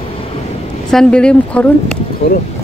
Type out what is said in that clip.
Sen bileyim korun. Korun.